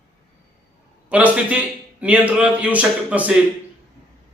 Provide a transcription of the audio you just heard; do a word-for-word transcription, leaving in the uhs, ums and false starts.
परिस्थिती नियंत्रणात येऊ शकत नसेल.